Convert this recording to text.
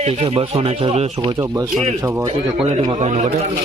છે 206, જોઈ શકો છો, 206 ભાવ છે. ક્વોલિટીમાં કાંઈ ન ઘટે.